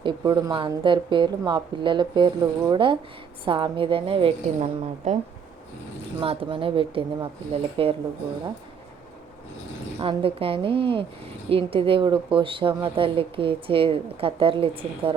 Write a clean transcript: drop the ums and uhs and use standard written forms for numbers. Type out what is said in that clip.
ఇప్పుడు మా అందరి పేర్లు, మా పిల్లల పేర్లు కూడా సా మీదనే పెట్టిందనమాట. మా అత్తమ్మనే పెట్టింది మా పిల్లల పేర్లు కూడా. అందుకని ఇంటి దేవుడు పోషమ్మ తల్లికి కత్తెరలు ఇచ్చిన తర్వాత.